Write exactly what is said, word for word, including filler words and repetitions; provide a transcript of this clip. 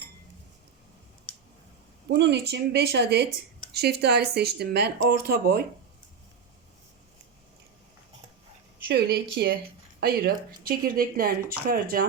Bunun için beş adet şeftali seçtim ben. Orta boy. Şöyle ikiye ayırıp çekirdeklerini çıkaracağım.